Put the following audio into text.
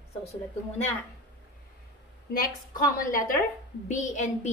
So, sulat ko muna. Next common letter, B and B.